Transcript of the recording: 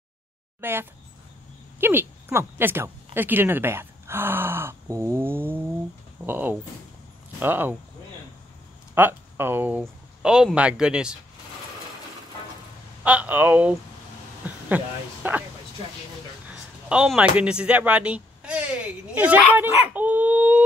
Bath. Give me. Come on, let's go. Let's get another bath. Oh. Uh-oh. Uh-oh. Uh-oh. Oh my goodness. Uh-oh. Guys. Oh my goodness, is that Rodney? Hey, Neil. Is that Rodney? Oh.